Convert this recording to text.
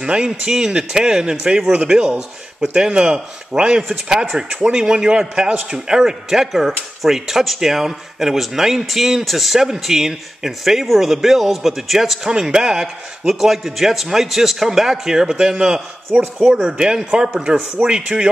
19-10 in favor of the Bills. But then Ryan Fitzpatrick, 21-yard pass to Eric Decker for a touchdown, and it was 19-17 in favor of the Bills, but the Jets coming back. Looked like the Jets might just come back here, but then fourth quarter, Dan Carpenter, 42-yard.